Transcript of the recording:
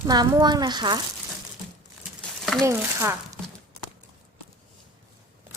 มะม่วงนะคะ 1ค่ะ